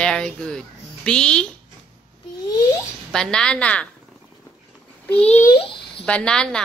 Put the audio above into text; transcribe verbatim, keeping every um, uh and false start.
Very good. B. B. Banana. B. Banana.